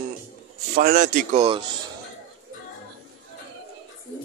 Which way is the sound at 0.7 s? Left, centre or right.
Right.